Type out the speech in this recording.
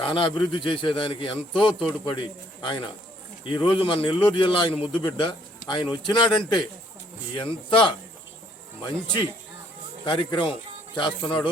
చాలా అభివృద్ధి చేసేదానికి ఎంతో తోడ్పడి ఆయన ఈరోజు మన నెల్లూరు జిల్లా ఆయన ముద్దుబిడ్డ. ఆయన వచ్చినాడంటే ఎంత మంచి కార్యక్రమం చేస్తున్నాడు.